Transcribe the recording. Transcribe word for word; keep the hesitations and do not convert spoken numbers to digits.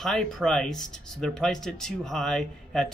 High priced, so they're priced at too high at